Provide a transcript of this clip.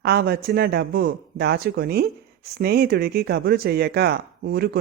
ఆ వచ్చిన డబ్బు దాచుకొని స్నేహితుడికి కబురు చెయ్యక.